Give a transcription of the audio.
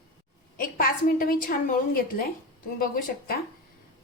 एक 5 मिनटं मी छान मळून घेतलंय, तुम्ही बघू शकता.